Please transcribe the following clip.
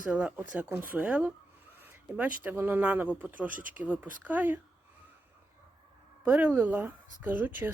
Взяла оце консуело. І бачите, воно наново потрошечки випускає. Перелила, скажу чесно.